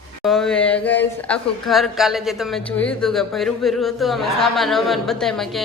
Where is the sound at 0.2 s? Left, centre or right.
Centre.